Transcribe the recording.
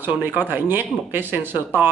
Sony có thể nhét một cái sensor to.